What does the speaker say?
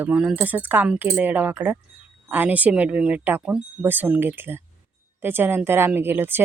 म्हणून तसंच काम केलं येडावाकडं आणि सिमेंट बिमेट टाकून बसवून घेतलं. त्याच्यानंतर आम्ही गेलो.